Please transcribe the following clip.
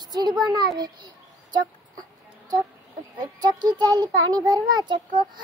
ખીચડી બનાવી. ચક્કી ચાલી પાણી ભરવા. ચક્કો.